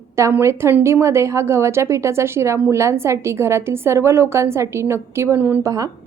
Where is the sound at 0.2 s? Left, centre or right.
Right.